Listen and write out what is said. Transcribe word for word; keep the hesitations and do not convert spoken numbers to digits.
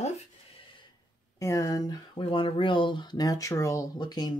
And we want a real natural looking.